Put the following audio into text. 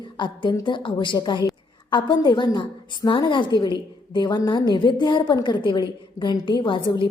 अत्यंत आवश्यक आहे. आपण देवांना स्नान घालतेवेळी, देवांना नैवेद्य अर्पण करतेवेळी घंटी वाजवली.